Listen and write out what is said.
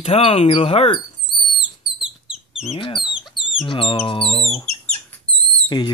Tongue, it'll hurt. Yeah. Oh. Is